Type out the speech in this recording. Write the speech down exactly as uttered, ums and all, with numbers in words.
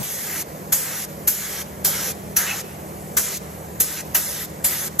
(no speech)